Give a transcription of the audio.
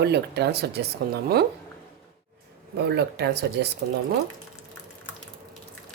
బౌల్లోకి ట్రాన్స్ఫర్ చేసుకుందాము. బౌల్లోకి ట్రాన్స్ఫర్ చేసుకుందాము.